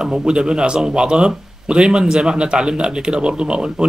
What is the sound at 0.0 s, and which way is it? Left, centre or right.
A man's voice, right.